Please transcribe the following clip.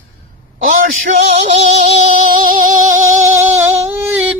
Aşay.